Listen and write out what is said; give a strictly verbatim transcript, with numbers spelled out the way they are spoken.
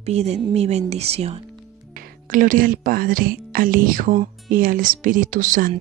Piden mi bendición. Gloria al Padre, al Hijo y al Espíritu Santo.